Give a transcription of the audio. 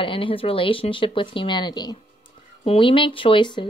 And his relationship with humanity. When we make choices,